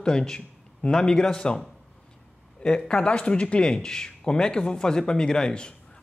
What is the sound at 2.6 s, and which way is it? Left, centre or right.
Speech, centre.